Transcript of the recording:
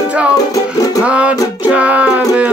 Hard to drive.